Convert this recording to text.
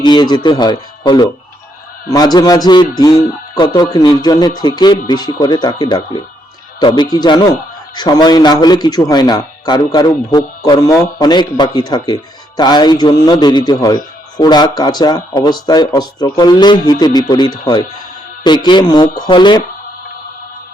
এগিয়ে যেতে হয় হলো। মাঝে মাঝে দিন কতক নির্জনে থেকে বেশি করে তাকে ডাকলে। তবে কি জানো, সময় না হলে কিছু হয় না। কারু কারু ভোগ কর্ম অনেক বাকি থাকে, তাই জন্য দেরিতে হয়। ফোড়া কাঁচা অবস্থায় অস্ত্র করলে হিতে বিপরীত হয়, পেকে মুখ হলে।